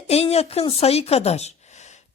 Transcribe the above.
En yakın sayı kadar.